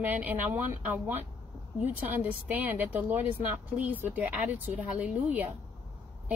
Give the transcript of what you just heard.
And I want you to understand that the Lord is not pleased with your attitude. Hallelujah.